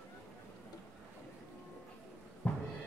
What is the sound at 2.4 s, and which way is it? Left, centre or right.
Music, left.